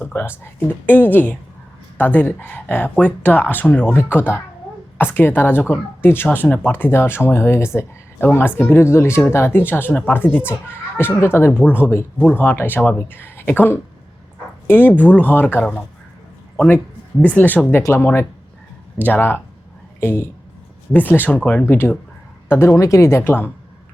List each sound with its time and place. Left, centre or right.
0.0 s speech: left
17.2 s speech: left
21.6 s speech: left